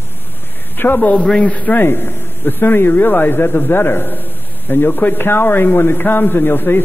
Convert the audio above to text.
Trouble brings strength. The sooner you realize that, the better. And you'll quit cowering when it comes and you'll face